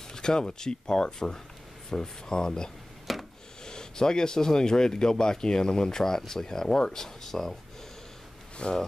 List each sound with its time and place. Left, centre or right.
0.1 s speech: centre
3.1 s a sound: centre
3.6 s speech: centre
8.6 s speech: left